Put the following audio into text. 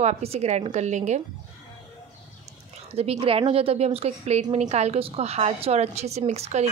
वापस से ग्राइंड कर लेंगे। जब ये ग्राइंड हो जाए तभी हम उसको एक प्लेट में निकाल के उसको हाथ से और अच्छे से मिक्स करेंगे।